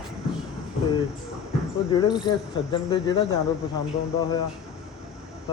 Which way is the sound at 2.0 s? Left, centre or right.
Centre.